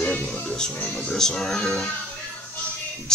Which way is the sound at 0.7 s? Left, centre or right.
Left.